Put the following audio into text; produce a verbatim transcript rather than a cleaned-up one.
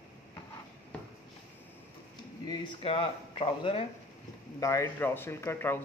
ये इसका ट्राउज़र है, डाइड रॉ सिल्क का ट्राउज़र।